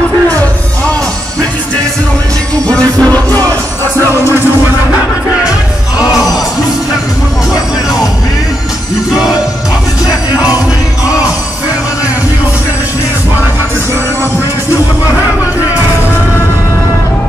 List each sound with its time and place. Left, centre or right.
2.7 s music: centre